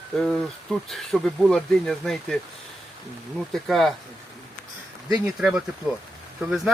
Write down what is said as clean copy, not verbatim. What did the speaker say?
Тут, щоб була диня, знаєте, ну така, дині треба тепло. То ви знаєте,